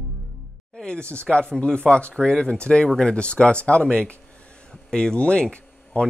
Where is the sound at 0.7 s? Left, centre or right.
Centre.